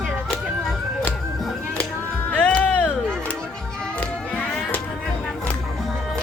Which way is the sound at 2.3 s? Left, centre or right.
Centre.